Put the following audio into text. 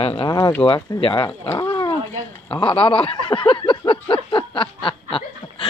Đó, cô bác khán giả đó. Đó đó đó.